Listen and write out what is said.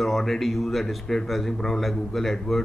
Already use a display advertising program like Google AdWords.